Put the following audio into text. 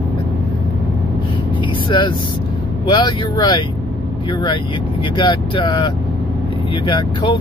He says, well, you're right. You're right. You got COVID.